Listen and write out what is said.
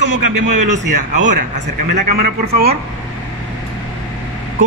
Cómo cambiamos de velocidad. Ahora, acércame la cámara, por favor.